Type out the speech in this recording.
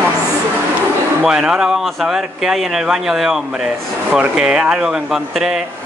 Bueno, ahora vamos a ver qué hay en el baño de hombres, porque algo que encontré